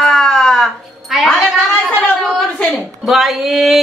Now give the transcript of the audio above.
अरे करायचं ना मुरकुटसेने. बाई.